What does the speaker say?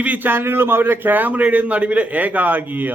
V ചാനലുകളും അവരുടെ ക്യാമറയുടെയും നടുവിലെ ഏകാഗിയ.